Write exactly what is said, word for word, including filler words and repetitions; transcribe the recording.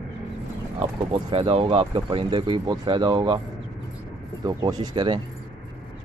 आपको बहुत फ़ायदा होगा, आपके परिंदे को भी बहुत फ़ायदा होगा। तो कोशिश करें।